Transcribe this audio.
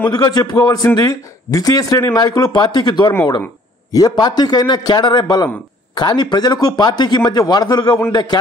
ముందుగా చెప్పుకోవాల్సింది ద్వితీయ శ్రేణి నాయకులు పార్టీకి దూరం అవడం. ఏ పార్టీకైనా కేడరే బలం, కానీ ప్రజలకు పార్టీకి మధ్య వారధులుగా ఉండే.